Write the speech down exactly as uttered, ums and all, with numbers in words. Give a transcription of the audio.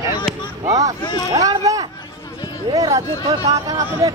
हाँ यार बे ए राजू तो का करा तुले।